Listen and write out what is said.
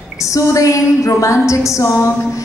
Soothing, romantic song.